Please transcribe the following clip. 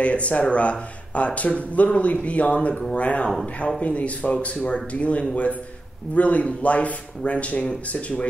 et cetera, to literally be on the ground helping these folks who are dealing with really life-wrenching situations.